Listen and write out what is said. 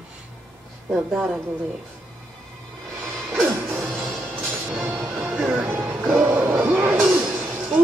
Now that I believe.